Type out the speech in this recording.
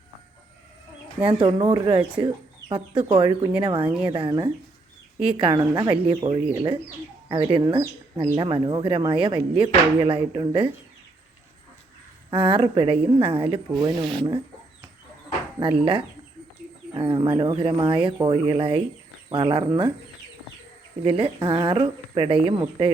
ഞാൻ 90 രൂപ വെച്ച് 10 കോഴിക്കുഞ്ഞിനെ വാങ്ങിയതാണ് ഈ കാണുന്ന വലിയ കോഴികൾ. അവരിന്ന് നല്ല മനോഹരമായ വലിയ കോഴികളായിട്ടുണ്ട്. 6 പിടയും 4 പൂവനുമാണ്. നല്ല മനോഹരമായ കോഴികളായി വളർന്ന് ഇതിൽ 6 പിടയും മുട്ട.